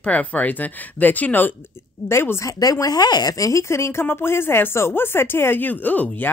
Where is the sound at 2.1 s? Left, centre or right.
Left.